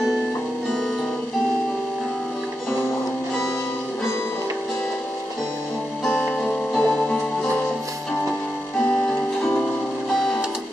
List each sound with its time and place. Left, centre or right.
6.0 s music: centre
8.7 s music: centre